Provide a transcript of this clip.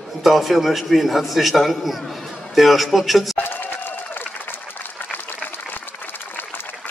Und dafür möchten wir Ihnen herzlich danken. Der Sportschütze.